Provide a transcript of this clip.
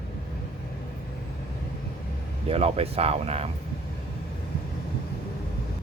เดี๋ยวเราไปซาวน้ำ